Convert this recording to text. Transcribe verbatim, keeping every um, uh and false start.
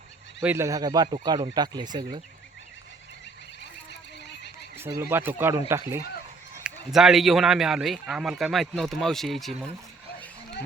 बघितलं का काय बाटूक काढून टाकलंय सगळं, सगळं बाटूक काढून टाकलंय. जाळी घेऊन आम्ही आलोय, आम्हाला काय माहित नव्हतं मावशी यायची म्हणून.